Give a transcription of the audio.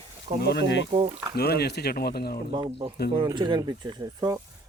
కొమ్మ కొమ్మకు దూరం చేస్తే చెట్టు మొత్తం కనబడుతుంది. మంచిగా కనిపించేసి. సో.